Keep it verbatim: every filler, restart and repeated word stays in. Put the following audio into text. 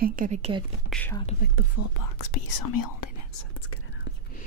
Can't get a good shot of like the full box, but you saw me holding it, so that's good enough.